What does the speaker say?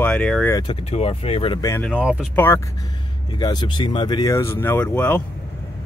Quiet area. I took it to our favorite abandoned office park. You guys have seen my videos and know it well.